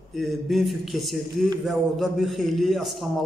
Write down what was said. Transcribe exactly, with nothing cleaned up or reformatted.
Banfield keçirdi və orada bir xeyli açıqlamalar.